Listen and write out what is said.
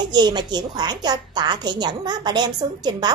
Cái gì mà chuyển khoản cho Tạ Thị Nhẫn đó, bà đem xuống trình báo.